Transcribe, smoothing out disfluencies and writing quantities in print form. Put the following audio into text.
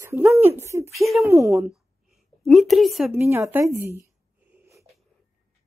Ну, не, Филимон, не трись об меня, отойди.